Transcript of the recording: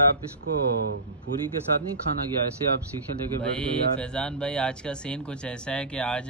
आप इसको पूरी के साथ नहीं खाना गया, ऐसे आप सीखे लेके बैठ गए यार। फैजान भाई आज का सीन कुछ ऐसा है कि आज।